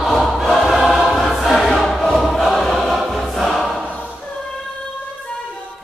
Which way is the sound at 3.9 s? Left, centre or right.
Left.